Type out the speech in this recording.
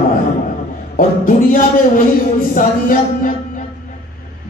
है। और दुनिया में वही इंसानियत।